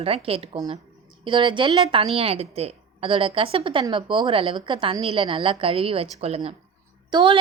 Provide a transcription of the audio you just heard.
கேட்டுக்கோங்க. இதோட ஜெல்லை தனியாக எடுத்து அதோட கசப்பு தன்மை போகிற அளவுக்கு தண்ணியில் நல்லா கழுவி வச்சுக்கொள்ளுங்க. தோலை.